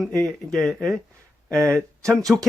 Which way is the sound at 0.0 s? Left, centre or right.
Centre.